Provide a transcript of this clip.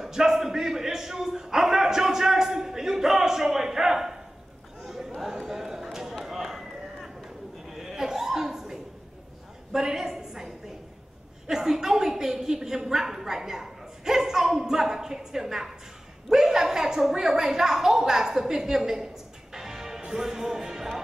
Justin Bieber issues. I'm not Joe Jackson, and you darn sure ain't Catholic. Excuse me, but it is the same thing. It's the only thing keeping him grounded right now. His own mother kicked him out. We have had to rearrange our whole lives to fit him in it.